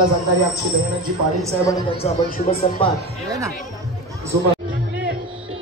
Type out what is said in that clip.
जाणारे आमचे दयानंदजी पाटील साहेब आणि त्यांचा आपण शुभ सन्मान.